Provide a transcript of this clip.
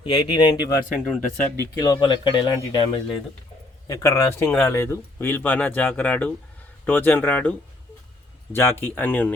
80-90% ఉంటుంది sir. Dicky లోపల ఎక్కడ ఎలాంటి డ్యామేజ్ లేదు, ఎక్కడ రస్టింగ్ రాలేదు. వీల్ పానా, జాక్ రాడు, టోచన్ రాడు, జాకీ అన్నీ ఉన్నాయి.